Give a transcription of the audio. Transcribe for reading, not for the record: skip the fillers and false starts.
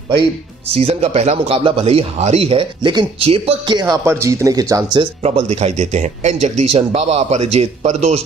भाई सीजन का पहला मुकाबला भले ही हारी है, लेकिन चेपक के यहां पर जीतने के चांसेस प्रबल दिखाई देते हैं। एन जगदीशन, बाबा अपराजित, परदोष।